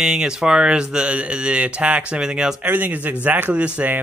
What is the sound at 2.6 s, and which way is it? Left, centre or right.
Speech, right.